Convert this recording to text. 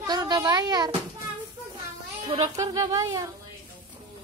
Dokter udah bayar. Bu dokter udah bayar.